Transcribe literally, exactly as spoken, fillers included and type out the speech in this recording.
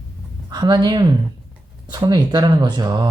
하나님 손에 있다는 거죠.